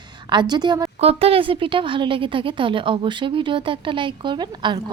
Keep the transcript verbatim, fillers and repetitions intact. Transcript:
আর যদি আমার কোপ্তা রেসিপিটা ভালো লেগে থাকে তাহলে অবশ্যই ভিডিওতে একটা লাইক করবেন আর।